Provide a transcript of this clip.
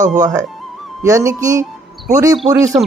हुआ है, यानी कि पूरी पूरी।